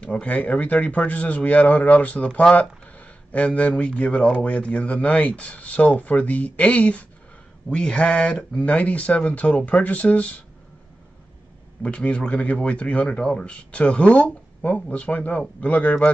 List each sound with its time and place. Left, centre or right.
0.0 s speech: left
11.8 s speech: left